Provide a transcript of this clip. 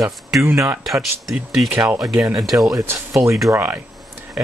Do not touch the decal again until it's fully dry.